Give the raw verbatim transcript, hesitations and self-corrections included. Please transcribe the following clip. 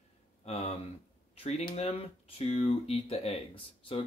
um, treating them to eat the eggs. So.